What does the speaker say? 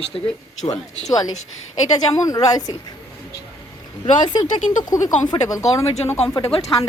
থেকে 44। 44। এটা যেমন royal silk, royal সিল্কটা কিন্তু খুবই কমফোর্টেবল, গরমের জন্য কমফোর্টেবল, ঠান্ডা।